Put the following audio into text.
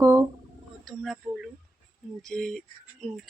তোমরা বলো যে।